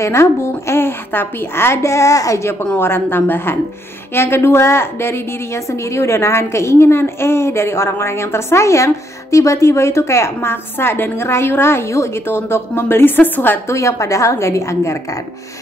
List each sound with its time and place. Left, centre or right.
0.0 s a woman's voice: left
2.8 s a woman's voice: left
13.7 s a woman's voice: left